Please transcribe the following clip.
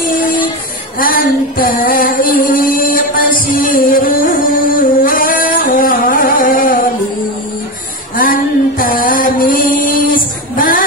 Anta iqsiru wa ghali, anta.